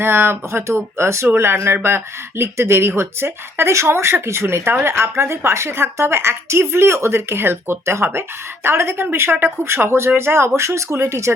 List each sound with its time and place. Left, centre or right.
0.0 s speech: right